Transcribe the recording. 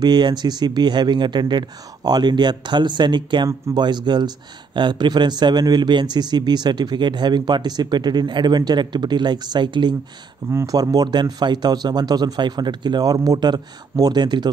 Be NCCB having attended All India Thal Sainik Camp, boys girls. Preference 7 will be NCCB certificate having participated in adventure activity like cycling for more than 1500 kilo or motor more than 3000.